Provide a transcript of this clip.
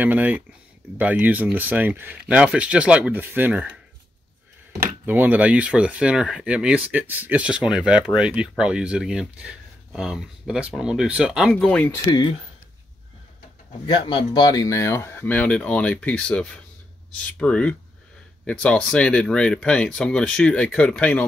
Laminate by using the same. Now, if it's just like with the thinner, the one that I use for the thinner, I mean, it's just going to evaporate. You could probably use it again. But that's what I'm going to do. So I've got my body now mounted on a piece of sprue. It's all sanded and ready to paint. So I'm going to shoot a coat of paint on